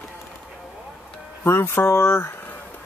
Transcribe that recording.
Room for